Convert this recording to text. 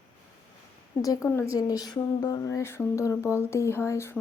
যে কোনো জিনিস সুন্দরে সুন্দর বলতেই হয়।